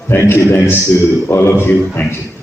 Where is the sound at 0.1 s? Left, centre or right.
Left.